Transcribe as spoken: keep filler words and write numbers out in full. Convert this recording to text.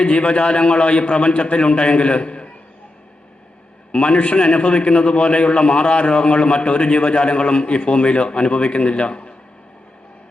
ജീവജാലങ്ങളോ ഈ പ്രപഞ്ചത്തിലുണ്ടെങ്കിൽ മനുഷ്യൻ അനുഭവിക്കുന്നത് പോലെയുള്ള മാറാരോഗങ്ങൾ മറ്റൊരു ജീവജാലങ്ങളും ഈ ഭൂമിയിൽ അനുഭവിക്കുന്നില്ല.